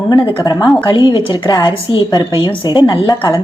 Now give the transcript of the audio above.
பொங்குனதுக்கு அப்புறமா கழுவி வச்சிருக்கிற அரிசியை பருப்பையும் சேர்த்து நல்லா கலந்து.